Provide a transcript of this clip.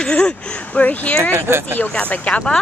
We're here to go see Yo Gabba Gabba.